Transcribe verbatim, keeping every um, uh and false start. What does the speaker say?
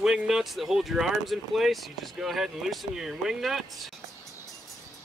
Wing nuts that hold your arms in place. You just go ahead and loosen your wing nuts.